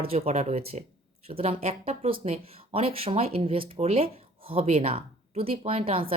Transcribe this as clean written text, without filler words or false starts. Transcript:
করা রয়েছে। সুতরাং একটা প্রশ্নে অনেক সময় ইনভেস্ট করলে হবে না, to the point answer.